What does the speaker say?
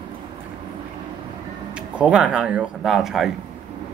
口感上也有很大的差异。